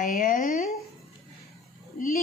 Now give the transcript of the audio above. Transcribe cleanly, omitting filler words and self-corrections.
L.